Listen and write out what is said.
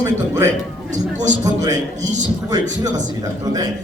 했던 노래, 듣고 싶은 노래 20곡을 추려봤습니다. 그런데.